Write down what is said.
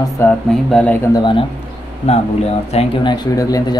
साथ में ही bell icon दबाना ना भूलें। और thank you, next video के लिए इंतजार।